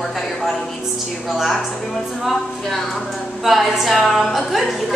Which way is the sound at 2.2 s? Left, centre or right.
Centre.